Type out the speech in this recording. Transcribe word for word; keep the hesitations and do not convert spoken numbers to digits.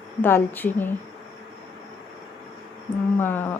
दालचिनी, म.